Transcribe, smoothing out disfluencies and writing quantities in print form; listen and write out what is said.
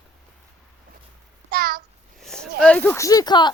Tak. Ej, to krzyka!